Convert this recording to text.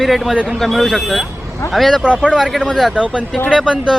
रेटमध्ये तुमका मिळू शकतात. आम्ही आता क्रॉफर्ड मार्केटमध्ये जातो, पण तिकडे पण.